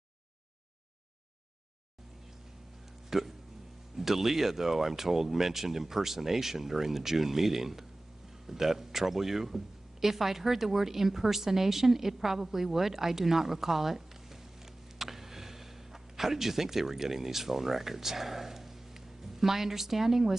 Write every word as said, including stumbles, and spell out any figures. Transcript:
D- Dalia, though, I'm told, mentioned impersonation during the June meeting. Did that trouble you? If I'd heard the word impersonation, it probably would. I do not recall it. How did you think they were getting these phone records? My understanding was